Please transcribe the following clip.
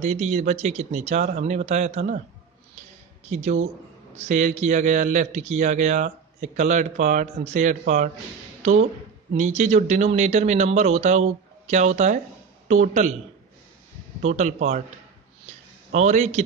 दे दिए, बचे कितने? चार। हमने बताया था ना कि जो शेयर किया गया, लेफ्ट किया गया, एक coloured part, unshared part, तो नीचे जो डिनोमिनेटर में नंबर होता है वो क्या होता है? Total part. और ये।